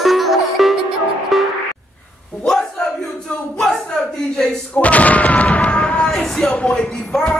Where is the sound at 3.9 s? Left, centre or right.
Centre.